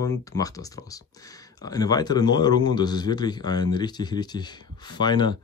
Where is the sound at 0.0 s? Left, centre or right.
Centre.